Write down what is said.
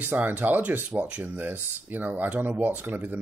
Scientologists watching this, you know, I don't know what's going to be the